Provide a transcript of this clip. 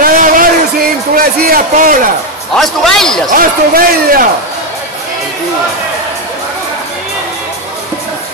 Ära varju, Siim, tule siiapoole! Astu välja! Astu välja! Ei kuule.